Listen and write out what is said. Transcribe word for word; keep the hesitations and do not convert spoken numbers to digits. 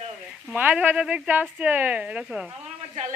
মাছ ভাজা দেখতে আসছে এরা সব।